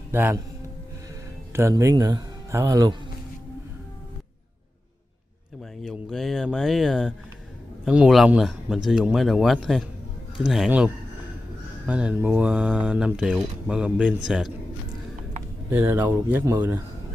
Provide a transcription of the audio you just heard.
Đan trên miếng nữa, tháo ra luôn. Các bạn dùng cái máy cắn mu lông nè, mình sử dụng máy DeWalt ha, chính hãng luôn. Máy này mua 5 triệu, bao gồm pin sạc. Đây là đầu lục giác 10 nè.